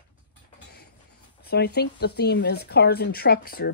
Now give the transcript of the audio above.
So I think the theme is cars and trucks or